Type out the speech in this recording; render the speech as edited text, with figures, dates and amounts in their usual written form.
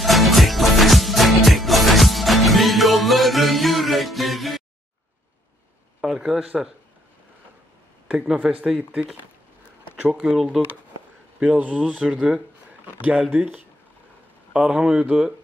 Teknofest, Teknofest. Milyonların yürekleri. Arkadaşlar, Teknofest'e gittik. Çok yorulduk. Biraz uzun sürdü. Geldik. Arhan uyudu.